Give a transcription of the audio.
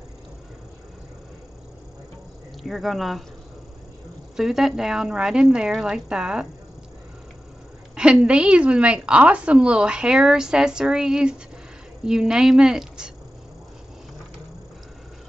You're going to glue that down right in there like that. And these would make awesome little hair accessories, you name it.